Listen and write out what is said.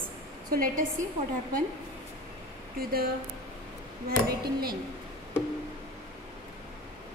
So let us see what happened to the vibrating length.